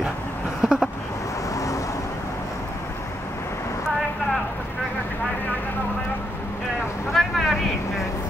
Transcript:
大変からお越しいただきまして大変ありがとうございます。ただいまより、